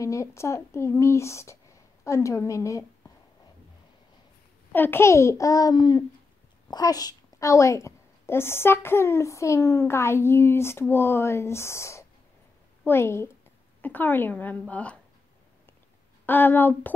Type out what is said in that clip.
Minutes, at least under a minute. Okay, question, oh wait, the second thing I used was, wait, I can't really remember. I'll